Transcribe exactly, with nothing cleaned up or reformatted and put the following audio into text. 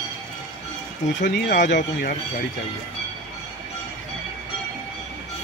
पूछो नहीं, आ जाओ तुम यार, गाड़ी चाहिए।